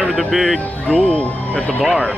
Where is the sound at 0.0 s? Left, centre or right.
Centre.